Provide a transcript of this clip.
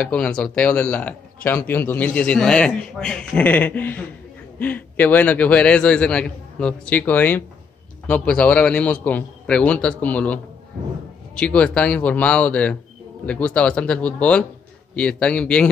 Con el sorteo de la Champions 2019. Qué bueno que fuera eso, dicen los chicos ahí. No, pues ahora venimos con preguntas, como los chicos están informados de, les gusta bastante el fútbol y están bien.